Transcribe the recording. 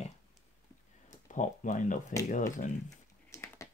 Pop vinyl figures and.